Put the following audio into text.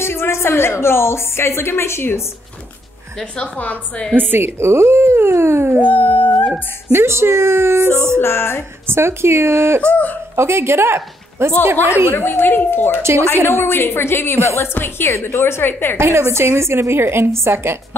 She wanted some lip gloss. Guys, look at my shoes. They're so fancy. Let's see. Ooh. What? New shoes. So fly. So cute. Okay, get up. Let's get ready. Why? What are we waiting for? I know we're waiting for Jamie, but let's wait here. The door's right there. I know, but Jamie's going to be here any second.